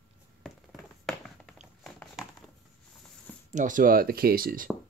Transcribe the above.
Also, the cases.